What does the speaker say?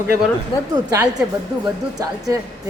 કે બરોબર. બધું ચાલશે, બધું બધું ચાલશે.